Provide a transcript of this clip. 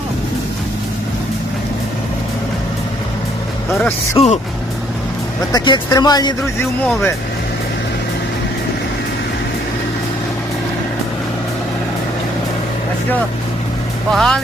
Хорошо. Ось такі екстремальні, друзі, умови. А що, поганий?